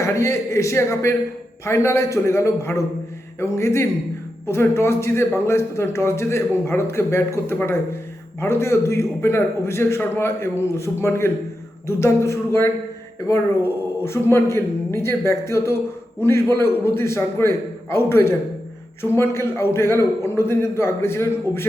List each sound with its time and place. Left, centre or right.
0.0 s a man's voice: left